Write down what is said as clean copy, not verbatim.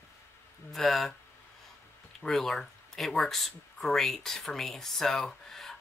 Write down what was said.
the ruler. It works great for me. So.